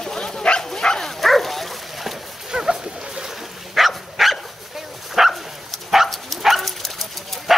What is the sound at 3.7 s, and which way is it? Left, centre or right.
Bow-wow, centre.